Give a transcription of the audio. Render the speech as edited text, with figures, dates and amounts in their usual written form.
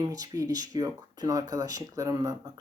Hiçbir ilişki yok. Bütün arkadaşlıklarımdan,